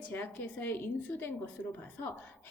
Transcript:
제약회사에 인수된 것으로 봐서.